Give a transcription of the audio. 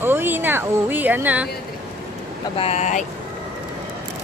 Uwi na, uwi na. Bye-bye.